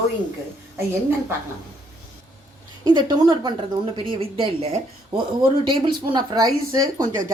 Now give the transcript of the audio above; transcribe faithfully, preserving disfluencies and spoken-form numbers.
க்ளோயிங்க்கு அது என்னன்னு பார்க்கலாம். இந்த டோனர் பண்ணுறது ஒன்றும் பெரிய வித்தை இல்லை. ஒரு table spoon of rice, கொஞ்சம்.